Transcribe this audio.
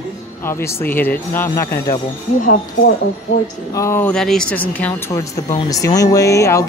Obviously hit it. No, I'm not going to double. You have 4 of 14. Oh, that ace doesn't count towards the bonus. The only way I'll